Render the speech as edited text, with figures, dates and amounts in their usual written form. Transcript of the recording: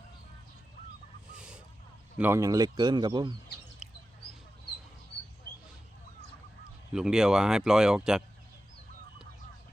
น้องยังเล็กเกินครับผม ลุงเดียวว่าให้ปล่อยออกจาก